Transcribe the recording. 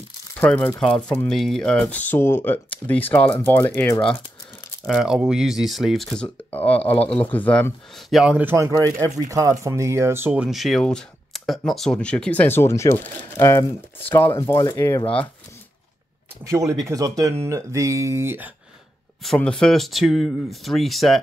promo card from the Scarlet and Violet era. I will use these sleeves because I like the look of them. Yeah, I'm going to try and grade every card from the Sword and Shield. Not Sword and Shield. Keep saying Sword and Shield. Scarlet and Violet era. Purely because I've done the... From the first 2-3 set.